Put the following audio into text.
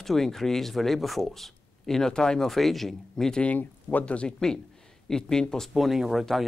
To increase the labor force in a time of aging, meaning what does it mean? It means postponing